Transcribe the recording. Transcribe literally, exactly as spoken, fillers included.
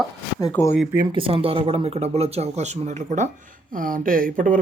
మీకు ఈ పిఎం కిసాన్ ద్వారా కూడా మీకు డబ్బులు వచ్చే అవకాశం ఉన్నట్లు కూడా, అంటే ఇప్పటివరకు.